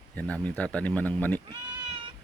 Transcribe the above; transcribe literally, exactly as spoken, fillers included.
Yan namin tataniman ng mani.